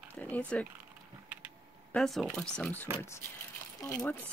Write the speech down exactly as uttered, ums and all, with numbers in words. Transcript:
That needs a bezel of some sorts. Well, what's